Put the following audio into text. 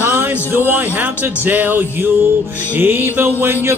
Times do I have to tell you, even when you're